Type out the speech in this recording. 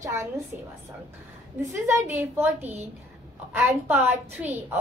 Channel Seva Sangh. This is our day 14 and part 3